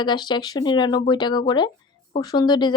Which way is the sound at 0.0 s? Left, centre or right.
Centre.